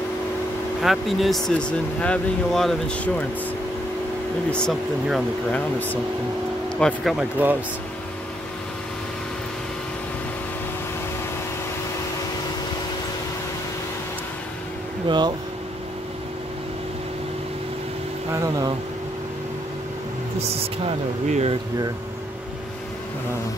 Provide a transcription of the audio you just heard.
Happiness is in having a lot of insurance. Maybe something here on the ground or something. Oh, I forgot my gloves. Well, I don't know. This is kind of weird here.